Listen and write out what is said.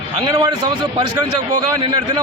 అంగన్వాడీ సమస్యలు పరిష్కరించకపోగా నిన్నటి దినం.